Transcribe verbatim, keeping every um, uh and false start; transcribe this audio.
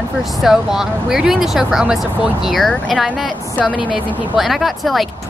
For so long. We were doing the show for almost a full year, and I met so many amazing people, and I got to like